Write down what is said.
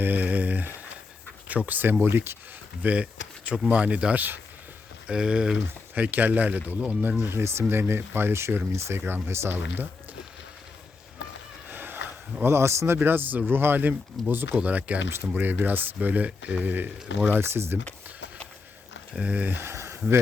Çok sembolik ve çok manidar heykellerle dolu. Onların resimlerini paylaşıyorum Instagram hesabımda. Valla aslında biraz ruh halim bozuk olarak gelmiştim buraya. Biraz böyle moralsizdim. Ve